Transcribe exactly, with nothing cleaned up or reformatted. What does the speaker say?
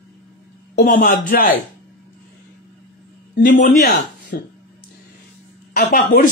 Ó máa máa dry. Pneumonia àpapọ̀.